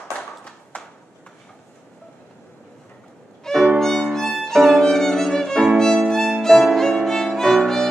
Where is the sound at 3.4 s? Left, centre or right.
Centre.